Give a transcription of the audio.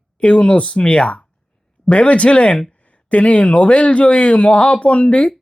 ইউনূস মিয়া। ভেবেছিলেন তিনি নোবেলজয়ী মহাপণ্ডিত।